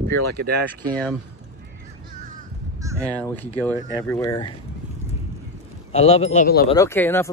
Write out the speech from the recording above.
Here like a dash cam, and we could go everywhere. I love it, love it, love it. Okay, enough.